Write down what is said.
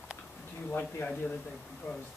Do you like the idea that they proposed?